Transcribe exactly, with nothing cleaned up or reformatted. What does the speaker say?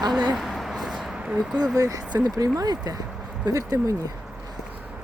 Але е, коли ви це не приймаєте, повірте мені,